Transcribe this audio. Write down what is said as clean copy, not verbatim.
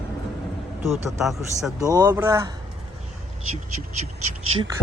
Тут також все добре. Чик-чик-чик-чик-чик.